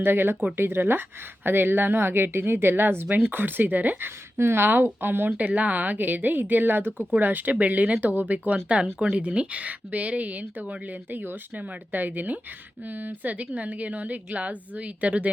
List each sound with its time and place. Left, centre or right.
0.0 s a woman's voice: right
4.4 s a woman's voice: right
5.4 s a woman's voice: right
8.7 s a woman's voice: centre